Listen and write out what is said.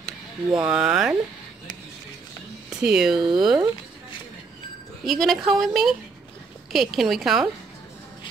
1, 2. You gonna come with me? Okay, can we count?